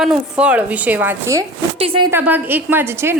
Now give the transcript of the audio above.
ફળ વિશે વાંચીએ. પુષ્ટિ સંહિતા ભાગ 1માં જ છે.